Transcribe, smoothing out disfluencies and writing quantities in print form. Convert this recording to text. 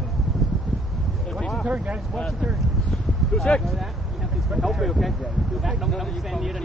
Watch your turn, guys. Watch your turn. Go back. You have to Help me, okay? Go back. Don't stand near the.